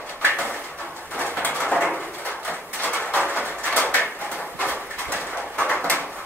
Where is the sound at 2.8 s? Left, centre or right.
Left.